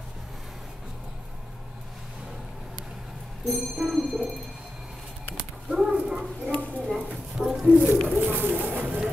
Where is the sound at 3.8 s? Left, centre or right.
Centre.